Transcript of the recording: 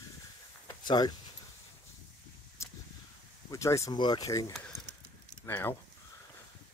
So, with Jason working now,